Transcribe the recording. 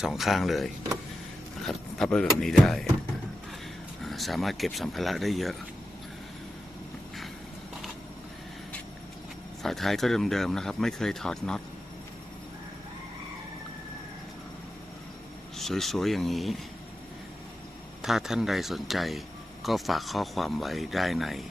สองข้างเลย นะครับพับไปแบบนี้ได้ สามารถเก็บสัมภาระได้เยอะ ฝาท้ายก็เดิมๆนะครับ ไม่เคยถอดน็อต สวยๆอย่างนี้ ถ้าท่านใดสนใจก็ฝากข้อความไว้ได้ใน